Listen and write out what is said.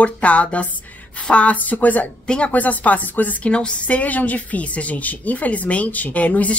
Cortadas, fácil, tenha coisas fáceis, coisas que não sejam difíceis, gente. Infelizmente, não existe.